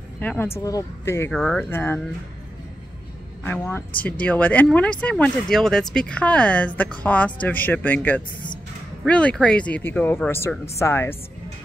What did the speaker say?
That one's a little bigger than I want to deal with. And when I say want to deal with it, it's because the cost of shipping gets really crazy if you go over a certain size.